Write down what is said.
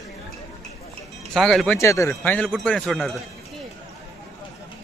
सांगायला 75, फायनल कुठपर्यंत सोडणार तर?